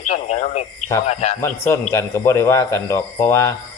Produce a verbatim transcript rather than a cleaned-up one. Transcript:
ส่วนกันก็เลย ครับ ของอาจารย์ มันส้นกันก็บ่ได้ว่ากันดอก เพราะว่า